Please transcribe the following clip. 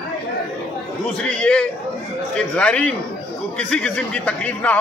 दूसरी ये कि ज़ायरीन को किसी किस्म की तकलीफ ना हो।